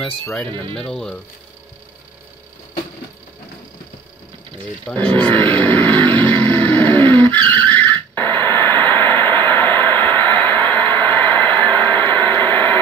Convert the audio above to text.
Right in the middle of a bunch of stuff.